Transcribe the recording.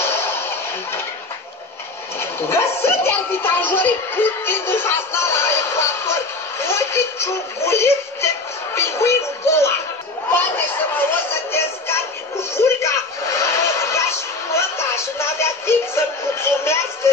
Găsă-te arbitrajorii Putin în hasna la ecuator, ochii ciuguliți de pinguinul Boa. Poate să mă rog să te scarpi cu furca, mă ruga și măta și n-avea timp să-mi mulțumească.